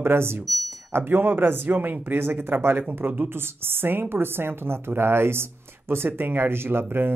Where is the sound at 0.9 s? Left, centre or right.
Right.